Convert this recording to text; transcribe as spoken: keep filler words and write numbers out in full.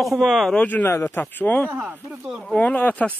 Oxu var, o günlərdə tapmış. Onun, Hə, biri doğru. Onun atası.